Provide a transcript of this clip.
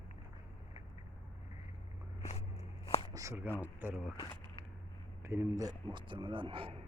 Isırgan otları bak. Benim de muhtemelen.